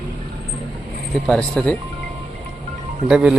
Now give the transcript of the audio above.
ఇది పరిస్థితి. అంటే వీళ్ళు.